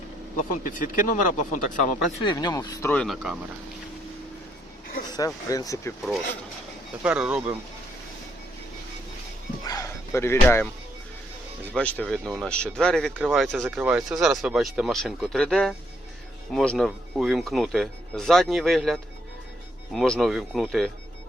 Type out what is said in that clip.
Плафон підсвітки номера, плафон так само працює, в ньому встроєна камера. Все, в принципі, просто. Тепер робимо, перевіряємо. Ось бачите, видно, у нас ще двері відкриваються, закриваються. Зараз ви бачите машинку 3D. Можна увімкнути задній вигляд, можна увімкнути.